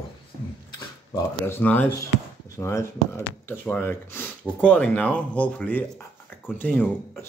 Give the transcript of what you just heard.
Well, that's nice. That's nice. That's why I'm recording now. Hopefully, I continue.